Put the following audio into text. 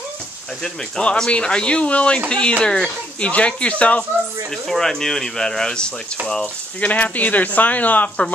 I did a McDonald's Well, I mean, are you willing to either eject yourself? Before I knew any better, I was like 12. You're going to have to either sign off for